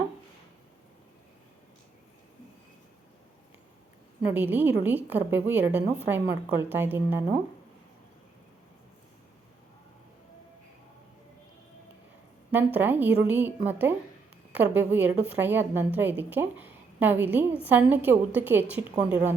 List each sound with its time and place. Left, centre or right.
4.2 s a woman's voice: centre
12.5 s a woman's voice: centre